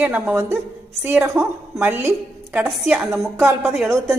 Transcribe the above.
நம்ம வந்து சீரகம், மல்லி கடைசியாக அந்த முக்கால் பதம் 75.